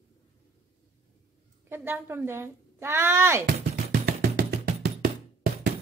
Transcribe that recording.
Get down from there. Ty!